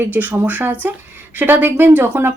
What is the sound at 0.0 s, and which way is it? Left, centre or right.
Speech, right.